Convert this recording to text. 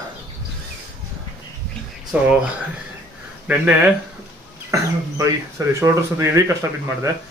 So ನಿನ್ನೆ shoulders ಅದು heavy ಕಷ್ಟ ಬಿದ್ದು ಮಾಡಿದೆ.